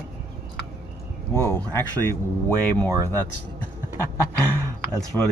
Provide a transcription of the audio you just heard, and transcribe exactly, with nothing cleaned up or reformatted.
Whoa, actually way more. That's, that's funny.